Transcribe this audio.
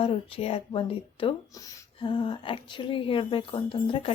ರುಚಿಯಾಗಿ ಬಂದಿತ್ತು. ಆ್ಯಕ್ಚುಲಿ ಹೇಳಬೇಕು ಅಂತಂದರೆ.